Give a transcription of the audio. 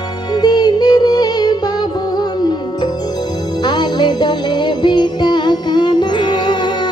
ᱫᱤᱱ ᱨᱮ ᱵᱟᱵᱚᱱ ᱟᱞᱮ ᱫᱚᱞᱮ ᱵᱮᱴᱟ ᱠᱟᱱᱟ᱾